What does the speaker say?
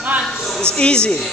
It's easy.